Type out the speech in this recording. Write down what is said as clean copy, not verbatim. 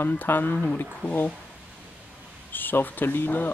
Tan, really cool. Soft lila.